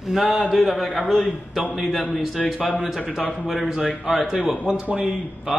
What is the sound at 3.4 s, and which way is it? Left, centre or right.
A man's voice, centre.